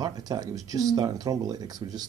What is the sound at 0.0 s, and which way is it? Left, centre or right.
Speech, centre.